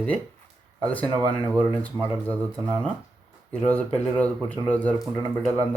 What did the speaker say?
ఇది అలసిన వాణిని ఊరు నుంచి మాటలు చదువుతున్నాను. ఈరోజు పెళ్లి రోజు, పుట్టినరోజు జరుపుకుంటున్న బిడ్డలందరూ.